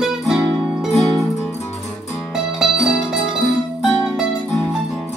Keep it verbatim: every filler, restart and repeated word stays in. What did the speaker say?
(no speech)